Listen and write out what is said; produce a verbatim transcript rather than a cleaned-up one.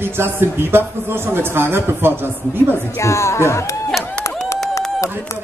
Die Justin Bieber Frisur schon getragen hat, bevor Justin Bieber sie trug. Ja. Ja. Und mittlerweile